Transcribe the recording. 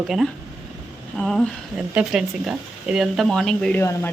ఓకేనా? అంతే ఫ్రెండ్స్, ఇంకా ఇది అంతా మార్నింగ్ వీడియో అనమాట.